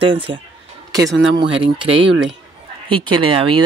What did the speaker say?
Hortensia, que es una mujer increíble y que le da vida.